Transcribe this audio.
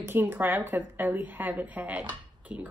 King crab, because Ellie haven't had king